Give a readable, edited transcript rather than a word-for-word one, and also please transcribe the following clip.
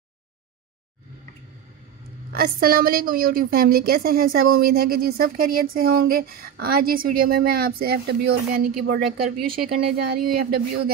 अस्सलाम वालेकुम YouTube family, कैसे हैं सब? उम्मीद है कि जी सब खैरियत से होंगे। आज इस वीडियो में मैं आपसे FW organic की प्रोडक्ट का रिव्यू शेयर करने जा रही हूँ। FW।